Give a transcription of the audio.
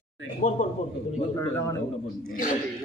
Pun, pun, pun.